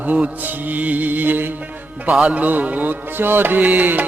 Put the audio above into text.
হুচিয়ে বালু চরে।